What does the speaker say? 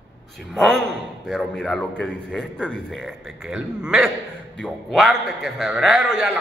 Simón, pero mira lo que dice este, que el mes, Dios guarde que febrero ya la